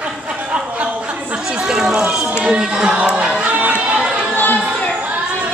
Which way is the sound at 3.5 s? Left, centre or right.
Right.